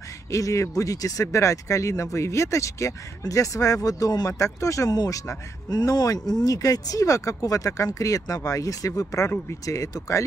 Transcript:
или будете собирать калиновые веточки для своего дома, так тоже можно. Но негатива какого-то конкретного, если вы прорубите эту калину,